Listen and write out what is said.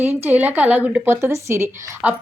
ఏం చేయలేక అలా ఉండిపోతుంది సిరి.